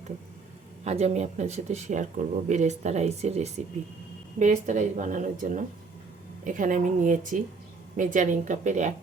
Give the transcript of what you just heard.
আজ আমি আপনাদের সাথে শেয়ার করব বেরেস্তা রাইসের রেসিপি। বেরেস্তা রাইস বানানোর জন্য এখানে আমি নিয়েছি মেজারিং কাপের 1